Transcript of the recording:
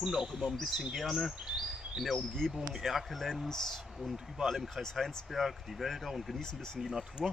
Erkunde auch immer ein bisschen gerne in der Umgebung Erkelenz und überall im Kreis Heinsberg die Wälder und genieße ein bisschen die Natur.